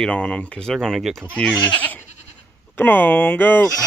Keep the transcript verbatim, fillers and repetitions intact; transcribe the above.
On them because they're gonna get confused. Come on, goat.